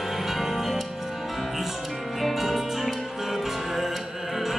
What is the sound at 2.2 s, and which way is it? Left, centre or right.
Music, centre.